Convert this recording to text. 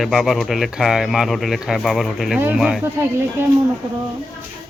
বাবার হোটেলে খায়, মার হোটেলে খায়, বাবার হোটেলে ঘুমায়। থাকলে কে মনে করো।